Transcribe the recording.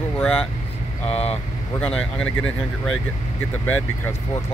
Where we're at. I'm gonna get in here and get ready to get to bed because 4 o'clock.